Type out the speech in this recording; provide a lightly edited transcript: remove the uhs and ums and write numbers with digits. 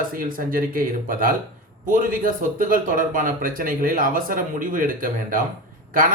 ராசியில் சஞ்சரிக்க இருப்பதால் பூர்வீக சொத்துகள் தொடர்பான பிரச்சனைகளில் அவசர முடிவு எடுக்க வேண்டாம்.